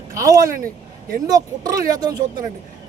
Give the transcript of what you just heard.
కావాలని ఎన్నో కుట్రలు చేద్దామని చూస్తున్నారండి.